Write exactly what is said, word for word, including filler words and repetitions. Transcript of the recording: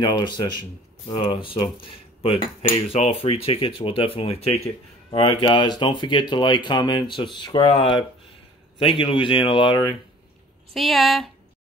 Dollar session. Uh, so, but hey, it's all free tickets. We'll definitely take it. All right, guys, don't forget to like, comment, subscribe. Thank you, Louisiana Lottery. See ya.